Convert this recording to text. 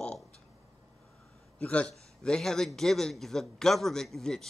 Because they haven't given the government its